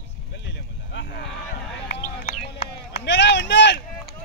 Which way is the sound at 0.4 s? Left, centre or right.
Left.